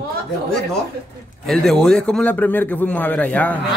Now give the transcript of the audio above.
Debut, ¿no? El debut es como la premier que fuimos a ver allá.